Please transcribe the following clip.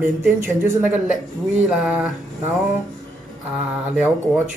缅甸拳就是那个 Lethwei 啦，然后寮国拳。